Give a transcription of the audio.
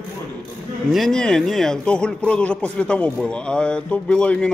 Не-не, не, то Гульпрод уже после того было, а то было именно.